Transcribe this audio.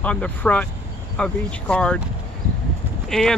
On the front of each card. And